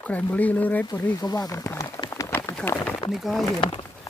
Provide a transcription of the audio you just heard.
แครนเบอรี่หรือเรดเบอรี่ก็ว่ากันไป นะครับ นี่ก็ให้เห็น